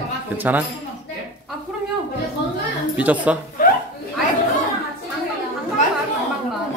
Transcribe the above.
괜찮아? 아, 그럼요. 삐졌어? 아이, 방방방.